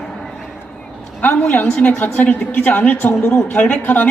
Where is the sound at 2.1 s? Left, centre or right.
Left.